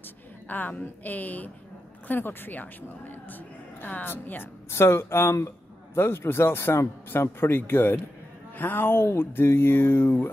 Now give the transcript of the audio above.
a clinical triage moment. Yeah. So those results sound pretty good. How do you